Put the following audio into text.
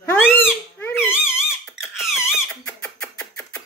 Hi, baby. Hi, baby.